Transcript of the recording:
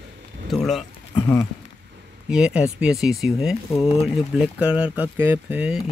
थोड़ा, हाँ, ये SPS ECU है और जो ब्लैक कलर का कैप है।